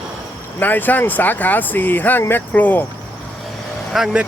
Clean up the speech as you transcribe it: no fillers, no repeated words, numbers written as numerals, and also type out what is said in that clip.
นายช่างสาขา 4 ห้างแมคโคร ห้างแมค